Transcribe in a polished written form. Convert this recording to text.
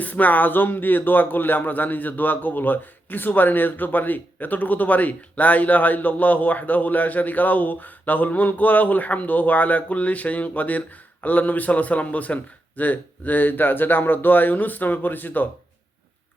ইসমে আজম দিয়ে দোয়া করলে আমরা জানি যে দোয়া কবুল হয়। কিছু পারি না, এতটুকু পারি, এতটুকু তো পারি। লা ইলাহা ইল্লাল্লাহু ওয়াহদাহু লা শারীকা লাহু লাহুল মুলকু ওয়া লাহুল হামদু ওয়া হুয়া আলা কুল্লি শাইইন কাদির। আল্লাহ নবী সাল্লাল্লাহু আলাইহি সাল্লাম বলছেন যে যেটা আমরা দোয়া ইউনুস নামে পরিচিত।